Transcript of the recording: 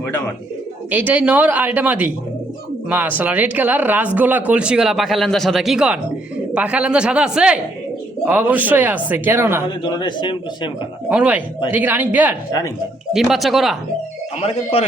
ওইটা মাদি। এইটাই নর আর এটা মাদি। মাশাআল্লাহ, রেড কালার, রাসগোলা, কলসি গলা, পাখা ল্যাঞ্জা সাদা। কি কন, পাখা ল্যাঞ্জা সাদা আছে? অবশ্যই আছে, কেন না? আমাদের দুটোটাই same to same colour. অমর ভাই, এটা কি running pair? Running. ডিম বাচ্চা করা? আমার এখানে করে।